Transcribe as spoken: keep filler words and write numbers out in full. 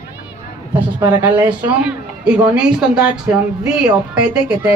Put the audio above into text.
Θα σας παρακαλέσω οι γονείς των τάξεων δύο, πέντε και τέσσερα.